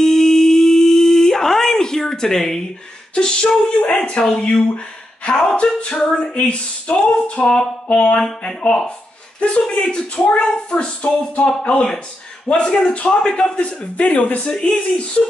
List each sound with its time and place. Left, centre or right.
0.0 s a sound: centre
3.2 s speech: left
5.6 s speech: left
12.4 s speech: left
13.6 s speech: left
14.5 s speech: centre